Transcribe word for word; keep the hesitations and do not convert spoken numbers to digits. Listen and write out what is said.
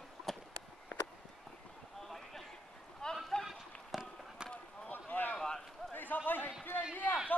Up,